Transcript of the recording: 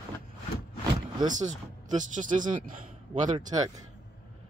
This just isn't WeatherTech.